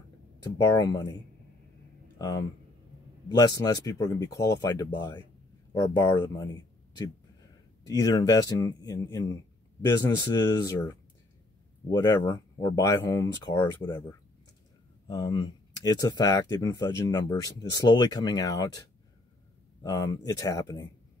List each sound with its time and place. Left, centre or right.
0.4 s speech: centre
2.1 s speech: centre
8.0 s speech: centre
15.0 s speech: centre
19.8 s speech: centre